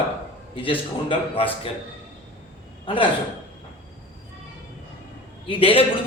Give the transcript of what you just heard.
Is a scoundrel rascal అని రాశాం. ఈ dialogue.